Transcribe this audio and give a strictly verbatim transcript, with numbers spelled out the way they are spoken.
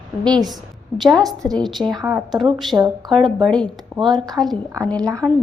वीस. ज्या स्त्रीचे हात रुक्ष, खडबडीत, वर खाली आणि लहान.